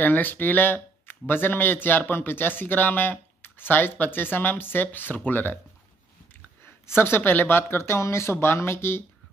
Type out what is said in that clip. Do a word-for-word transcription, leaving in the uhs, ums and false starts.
Stainless steel है। वजन में ये चार पॉइंट पचासी ग्राम है। साइज पच्चीस M M, shape circular है। सबसे पहले बात करते हैं उन्नीस सौ बानवे की।